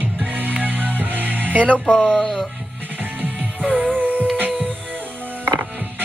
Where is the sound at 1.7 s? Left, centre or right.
Left.